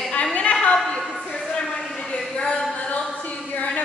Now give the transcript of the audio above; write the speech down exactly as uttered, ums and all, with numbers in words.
I'm gonna help you 'cause here's what I want you to do. You're a little too, you're in a